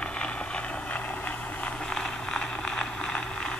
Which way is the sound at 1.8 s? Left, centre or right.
Centre.